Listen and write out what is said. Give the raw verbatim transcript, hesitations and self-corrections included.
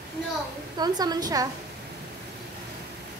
No. Naunsa man siya?